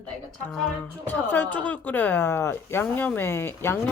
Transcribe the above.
이거 찹쌀죽. 찹쌀죽을 끓여야 양념.